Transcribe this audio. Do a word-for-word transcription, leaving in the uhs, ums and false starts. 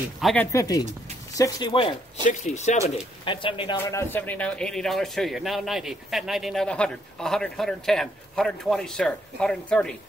I got fifty, sixty where? sixty, seventy. At seventy dollars now, seventy now, eighty dollars to you. Now ninety. At ninety now, the hundred, a hundred, hundred ten, hundred twenty, sir, hundred thirty.